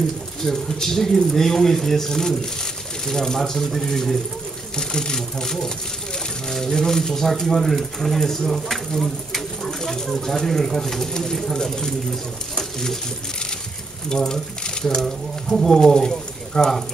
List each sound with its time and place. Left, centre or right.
0.4 s speech: centre
14.0 s speech: centre
15.0 s speech: centre